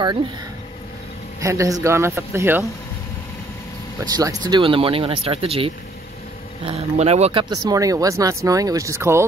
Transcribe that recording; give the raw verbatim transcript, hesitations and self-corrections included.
Garden. Panda has gone up the hill, what she likes to do in the morning when I start the Jeep. Um, when I woke up this morning, it was not snowing, it was just cold.